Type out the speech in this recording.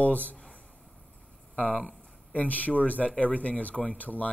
Ensures that everything is going to line.